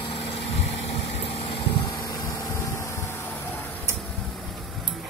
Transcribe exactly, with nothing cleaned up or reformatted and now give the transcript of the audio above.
(no speech)